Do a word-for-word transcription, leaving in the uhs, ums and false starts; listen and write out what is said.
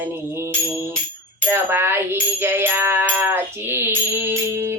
प्रभाही जयाची.